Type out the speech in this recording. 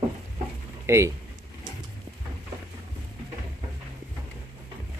Hey.